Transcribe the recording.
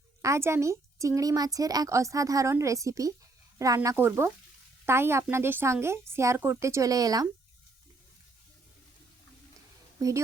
আজ আমি চিংড়ি মাছের এক অসাধারণ রেসিপি রান্না করব, তাই আপনাদের সঙ্গে শেয়ার করতে চলে এলাম। ভিডিও।